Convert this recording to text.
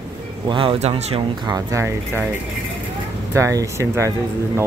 我还有一张信用卡在现在这支。